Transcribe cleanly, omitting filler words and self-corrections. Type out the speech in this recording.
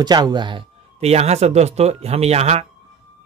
ऊंचा हुआ है। तो यहाँ से दोस्तों हम यहाँ।